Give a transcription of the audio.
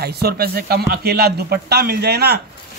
250 रुपए से कम अकेला दुपट्टा मिल जाए ना।